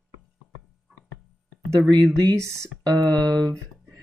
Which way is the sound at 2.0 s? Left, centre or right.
Right.